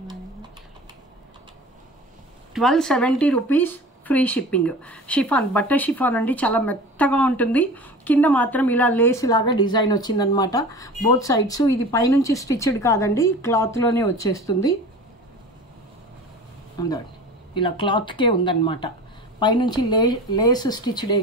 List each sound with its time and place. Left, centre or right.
2.5 s speech: centre
16.8 s speech: centre